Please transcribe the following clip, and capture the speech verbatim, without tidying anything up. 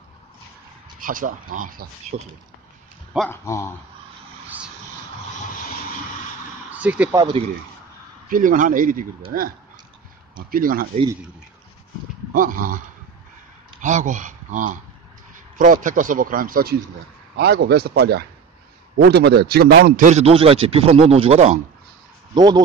하시다. 아, 자, 쇼스. 어, 어. 육십오 degree. Feeling은 한 팔십 degree네. 어, feeling은 한 팔십 degree. 어, 어. 아이고, 어. Protectors of crime search. 아이고, 웨스트팔리아. Old model. 지금 나오는 there is nose가 있지. Before no nose거든. No. No.